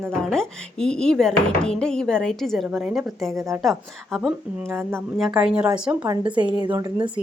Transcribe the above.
എന്നതാണ് ഈ വെറൈറ്റി ജെർബറേന്റെ പ്രത്യേകത കേട്ടോ. അപ്പം ഞാൻ കഴിഞ്ഞ പ്രാവശ്യം പണ്ട് സെയിൽ ചെയ്തുകൊണ്ടിരുന്ന.